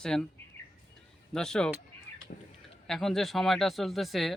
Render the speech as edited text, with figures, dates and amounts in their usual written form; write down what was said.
দর্শক, এখন যে সময়টা চলতেছে।